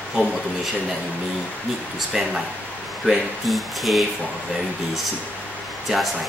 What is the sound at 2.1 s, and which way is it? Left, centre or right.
Speech, centre.